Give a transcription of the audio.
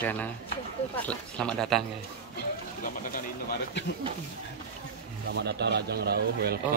Riana. Selamat datang ya. Selamat datang di Indomaret. Selamat datang, rahajeng rauh, welcome.